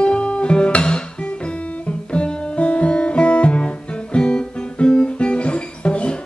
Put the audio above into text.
(no speech)